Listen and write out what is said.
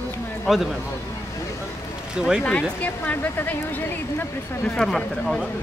ಹೌದು ಮ್ಯಾಮ್, ಹೌದು. ಇದು ವೈಟ್ ಇದೆ. ಲ್ಯಾಂಡ್ಸ್ಕೇಪ್ ಮಾಡಬೇಕಾದ್ರೆ ಯೂಶಲಿ ಇದನ್ನ ಪ್ರಿಫರ್ ಪ್ರಿಫರ್ ಮಾಡ್ತಾರೆ, ಹೌದು.